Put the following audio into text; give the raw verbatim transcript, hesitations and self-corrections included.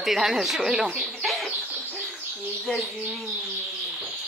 Tira en el suelo. Y es así.